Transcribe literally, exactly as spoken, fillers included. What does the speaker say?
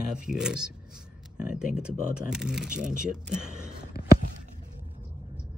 Half years, and I think it's about time for me to change it.